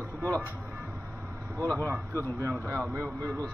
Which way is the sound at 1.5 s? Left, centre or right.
Right.